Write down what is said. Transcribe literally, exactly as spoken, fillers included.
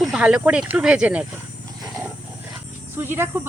খুব ভালো করে একটু ভেজে নেব। সুজিটা খুব।